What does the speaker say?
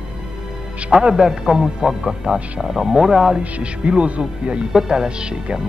S Albert Camus faggatására morális és filozófiai kötelességem.